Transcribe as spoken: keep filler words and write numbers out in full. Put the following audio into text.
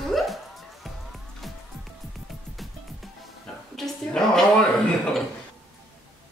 No. Just do it. No, I don't want to. No.